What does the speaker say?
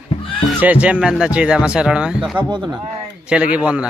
ᱪᱮᱫ ᱮᱢ ᱢᱮᱱᱫᱟ ᱦᱚᱪᱚᱭᱮᱫᱟ, ᱢᱟᱥᱮ ᱨᱚᱲ ᱢᱮ᱾ ᱫᱟᱠᱟ ᱵᱚᱱᱫ ᱮᱱᱟ᱾ ᱪᱮᱫ ᱞᱟᱹᱜᱤᱫ ᱵᱚᱱᱫ ᱮᱱᱟ?